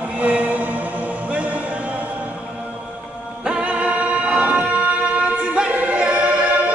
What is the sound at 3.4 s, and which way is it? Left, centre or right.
Music, right.